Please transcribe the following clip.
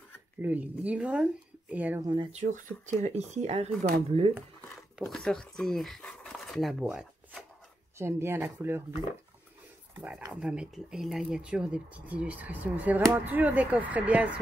Le livre. Et alors, on a toujours ce petit, ici, un ruban bleu pour sortir la boîte. J'aime bien la couleur bleue. Voilà, on va mettre... Et là, il y a toujours des petites illustrations. C'est vraiment toujours des coffrets bien.